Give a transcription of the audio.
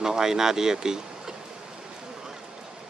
No hay nadie aquí.